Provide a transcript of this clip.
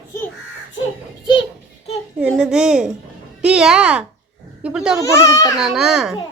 என்னது டீயா? இப்படி தான் உனக்கு போட்டு கொடுத்தேன் நானா?